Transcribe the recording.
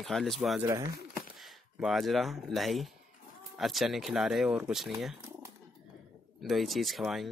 खालिस बाजरा है, बाजरा लही और चने खिला रहे और कुछ नहीं है, दो ही चीज़ खवाएंगे।